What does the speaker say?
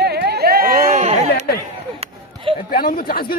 Chance.